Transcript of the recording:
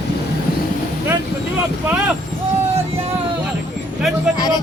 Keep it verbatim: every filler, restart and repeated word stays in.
Ganpati Bappa Ganpati.